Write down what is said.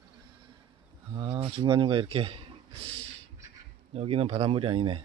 아, 중간중간 이렇게 여기는 바닷물이 아니네.